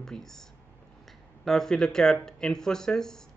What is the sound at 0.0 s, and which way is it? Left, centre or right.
Speech, centre.